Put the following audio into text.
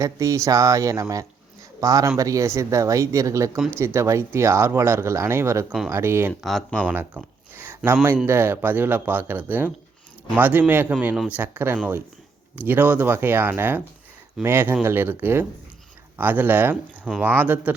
அகத்தீசாய நம. பாரம்பரிய சித்த வைத்தியர்களுக்கும் சித்த வைத்திய ஆர்வலர்கள் அனைவருக்கும் அடியேன் ஆத்ம வணக்கம். நம்ம இந்த பதிவில் பார்க்குறது மதுமேகம் எனும் சர்க்கரை நோய். 20 வகையான மேகங்கள் இருக்குது. அதில் வாதத்திற்கு.